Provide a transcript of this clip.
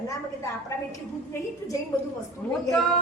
ના, મેં કીધું આપણામાં એટલી ભૂત નહીં, તું જઈને બધું વસ્તુ લઈ હું તો.